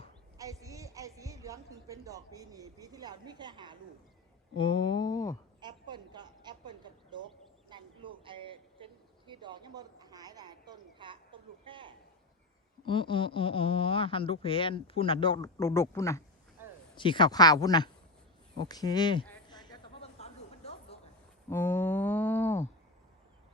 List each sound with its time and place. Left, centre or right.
0.3 s a woman's voice: centre
4.5 s speech: centre
5.5 s a woman's voice: centre
12.8 s speech: centre
18.6 s a sound: centre
21.5 s a sound: centre